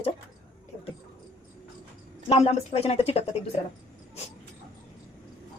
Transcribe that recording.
ठेवते. लांब लांबच ठेवायचे, नाही तर चिटकतात एक दुसऱ्याला.